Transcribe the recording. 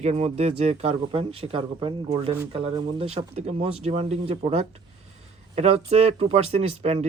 এর মধ্যে যে কার্গো প্যান্ট, সেই cargo pant golden কালারের মধ্যে সব থেকে মোস্ট ডিমান্ডিং যে প্রোডাক্ট, এটা হচ্ছে 2% স্প্যান্ডেক্স।